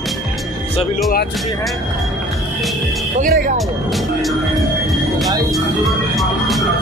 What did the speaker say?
सभी लोग आ चुके हैं।